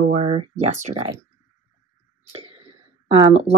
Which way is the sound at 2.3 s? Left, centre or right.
Centre.